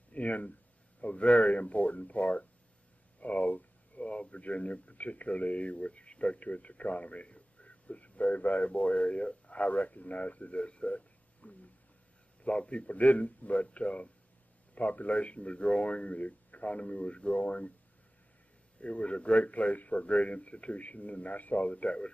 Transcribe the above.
In a very important part of Virginia, particularly with respect to its economy. It was a very valuable area. I recognized it as such. A lot of people didn't, but the population was growing, the economy was growing. It was a great place for a great institution, and I saw that that was